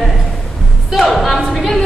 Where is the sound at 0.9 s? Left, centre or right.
Centre.